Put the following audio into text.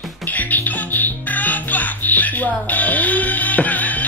Whoa.